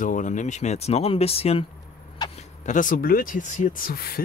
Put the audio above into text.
So, dann nehme ich mir jetzt noch ein bisschen. Da das so blöd ist hier zu filmen.